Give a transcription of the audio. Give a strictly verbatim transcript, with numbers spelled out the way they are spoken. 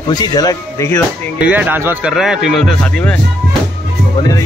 खुशी झलक देख ही सकते हैं। ठीक है, डांस वांस कर रहे हैं, फिर मिलते हैं शादी में, तो बने रहिए।